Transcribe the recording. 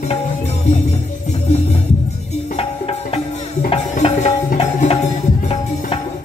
(no speech)